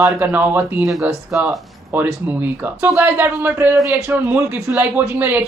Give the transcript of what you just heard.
करना होगा 3 अगस्त का और इस मूवी का। So guys, that was my trailer reaction on Mulk. If you like watching my reaction